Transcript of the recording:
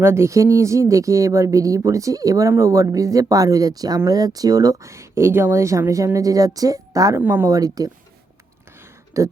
আমরা দেখে নিয়েছি, দেখে এবার বেরিয়ে পড়েছি। এবার আমরা ওভারব্রিজ দিয়ে পার হয়ে যাচ্ছি। আমরা যাচ্ছি হলো এই যে আমাদের সামনে সামনে যে যাচ্ছে তার মামা বাড়িতে। তো।